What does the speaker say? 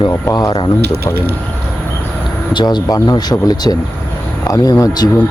অপার আনন্দ পাবেন। George Bernard Shaw বলেছেন, আমি আমার জীবন।